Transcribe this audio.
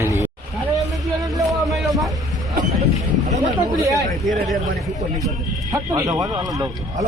તારે એમ નથી લેવા માર્યો માર. 31 હાલ. 13 મારી સુપર નીકળશે. 36. હાલો.